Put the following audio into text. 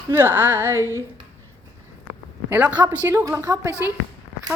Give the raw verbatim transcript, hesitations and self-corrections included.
เหนื่อย ไหนลองเข้าไปสิลูกลองเข้าไปสิ